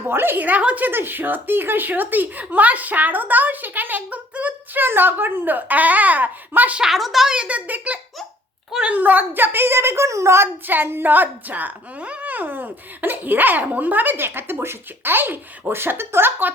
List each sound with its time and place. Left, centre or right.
0.1 s speech: right
0.4 s a child's voice: right
0.9 s speech: right
6.9 s speech: centre
7.3 s a child's voice: right
10.7 s speech: right